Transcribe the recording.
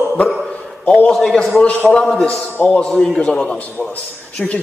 Bir ovoz egasi bo'lish xohlamidingiz? Ovozi eng go'zal odam siz bo'lasiz. Chunki.